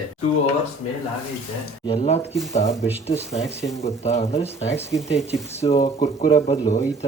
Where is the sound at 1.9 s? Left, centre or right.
Left.